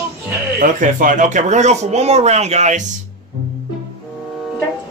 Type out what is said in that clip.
Okay, fine. Okay, we're gonna go for one more round, guys. Okay.